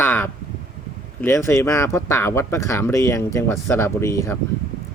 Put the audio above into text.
ตาบ เหรียญเสมาพ่อตาบวัดมะขามเรียงจังหวัดสระบุรีครับ